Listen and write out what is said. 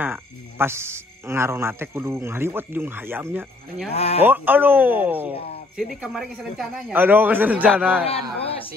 Pas ngarona teh kudu ngaliwet jeung hayamnya. Oh, aduh. Sini kemarin geus rencananya. Aduh, geus rencana.